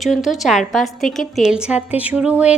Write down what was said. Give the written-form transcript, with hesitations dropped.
পর্যন্ত চারপাশ থেকে তেল ছাড়তে শুরু হয়ে।